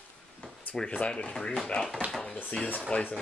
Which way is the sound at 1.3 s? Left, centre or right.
Centre.